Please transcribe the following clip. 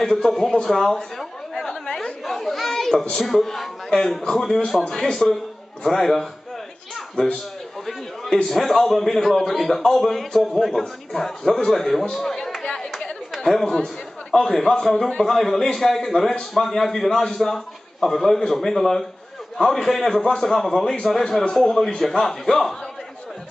Heeft de top 100 gehaald. Dat is super. En goed nieuws, want gisteren, vrijdag, dus, is het album binnengelopen in de album Top 100. Kijk, dat is lekker, jongens. Helemaal goed. Oké, wat gaan we doen? We gaan even naar links kijken, naar rechts. Maakt niet uit wie er naast je staat. Of het leuk is of minder leuk. Hou diegene even vast, dan gaan we van links naar rechts met het volgende liedje. Gaat ie, go!